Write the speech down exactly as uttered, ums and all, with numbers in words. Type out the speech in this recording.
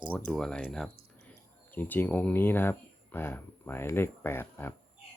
ค้ดดูอะไรนะครับ จริงๆ องค์นี้นะครับหมายเลขแปดนะครับ